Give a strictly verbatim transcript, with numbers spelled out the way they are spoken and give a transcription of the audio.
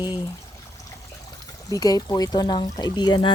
Bigay po ito ng kaibigan natin.